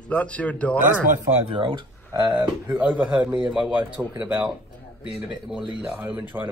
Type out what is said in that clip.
That's your daughter. That's my 5-year-old, who overheard me and my wife talking about being a bit more lean at home and trying to